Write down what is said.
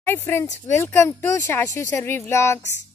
Hi friends, welcome to Shashu Sarvi vlogs.